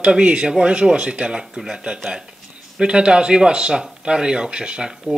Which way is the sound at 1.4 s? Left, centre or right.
Centre.